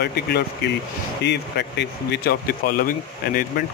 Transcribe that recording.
Particular skill he is practice, which of the following management?